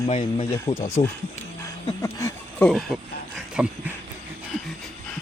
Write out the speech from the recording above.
ไม่ใช่คู่ต่อสู้ โอ้โหทำ